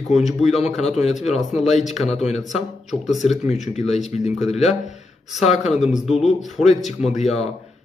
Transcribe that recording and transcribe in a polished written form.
İlk oyuncu buydu ama kanat oynatabilir. Aslında Ljajic kanat oynatsam çok da sırıtmıyor çünkü Ljajic bildiğim kadarıyla. Sağ kanadımız dolu. Forvet çıkmadı ya.